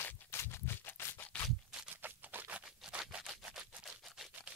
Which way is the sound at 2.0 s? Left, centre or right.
Right.